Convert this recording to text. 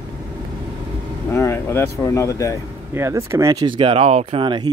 All right, well, that's for another day. Yeah, this Comanche's got all kind of heat.